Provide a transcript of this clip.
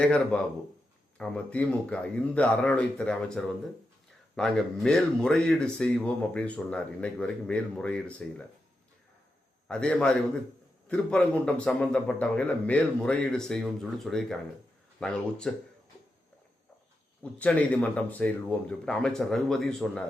சேகர் பாபு, ஆமாம், திமுக இந்து அறநிலையத்துறை அமைச்சர் வந்து நாங்கள் மேல் முறையீடு செய்வோம் அப்படின்னு சொன்னார். இன்னைக்கு வரைக்கும் மேல் முறையீடு செய்யலை. அதே மாதிரி வந்து திருப்பரங்குன்றம் சம்பந்தப்பட்ட வகையில் மேல் முறையீடு செய்வோம் சொல்லியிருக்காங்க. நாங்கள் உச்ச நீதிமன்றம் செல்வோம் சொல்லிட்டு அமைச்சர் ரகுபதியும் சொன்னார்.